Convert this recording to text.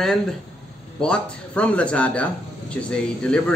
Friend bought from Lazada, which is a delivery.